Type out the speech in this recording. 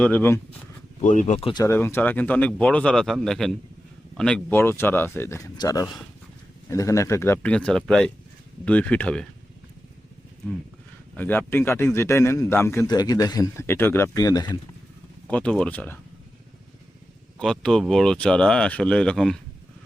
এবং পরিপক্ক চারা, এবং চারা কিন্তু অনেক বড় চারা থান। দেখেন অনেক বড় চারা আছে, দেখেন চারার, দেখেন একটা গ্রাফটিংয়ের চারা প্রায় 2 ফিট হবে। গ্রাফটিং কাটিং যেটাই নেন দাম কিন্তু একই। দেখেন এটাও গ্রাফটিংয়ে দেখেন কত বড় চারা, কত বড় চারা। আসলে এরকম।